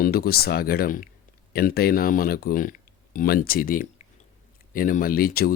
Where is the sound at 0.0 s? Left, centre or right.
Left.